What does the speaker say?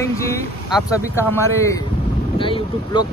जी, आप सभी का हमारे नए यूट्यूब ब्लॉग।